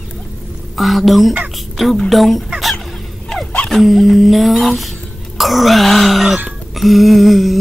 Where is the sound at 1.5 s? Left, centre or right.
Centre.